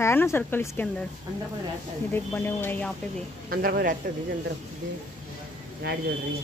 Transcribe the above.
है ना सर्कल इसके अंदर, अंदर कोई रहता है, ये देख बने हुए हैं यहाँ पे भी। अंदर कोई रहता है दीदी, अंदर लाइट जल रही है।